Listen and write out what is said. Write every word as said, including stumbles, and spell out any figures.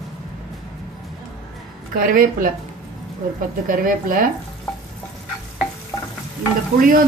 கருவேப்பிலை ஒரு பத்து கருவேப்பிலை. இந்த புளியோ.